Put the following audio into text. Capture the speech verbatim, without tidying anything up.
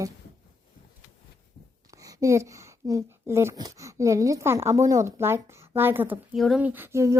Bilir. Lütfen abone olup like like atıp yorum.